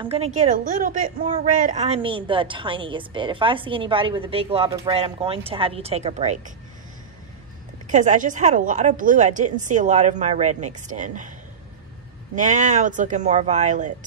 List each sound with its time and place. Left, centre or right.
0.0 s a woman's voice: centre
7.9 s a woman's voice: right
12.4 s a woman's voice: right